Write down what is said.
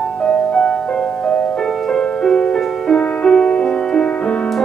(no speech)